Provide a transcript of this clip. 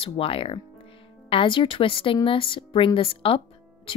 Wire. As you're twisting this, bring this up to